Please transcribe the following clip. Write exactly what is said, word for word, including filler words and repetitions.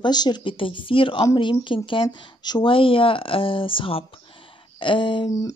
بشر بتيسير أمر يمكن كان شوية آه، صعب. آم،